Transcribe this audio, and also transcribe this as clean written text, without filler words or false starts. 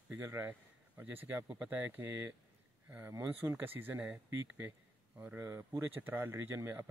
पिघल रहा है। और जैसे कि आपको पता है कि मानसून का सीज़न है पीक पे, और पूरे चित्राल रीजन में, अपर।